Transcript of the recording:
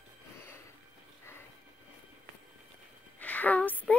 How's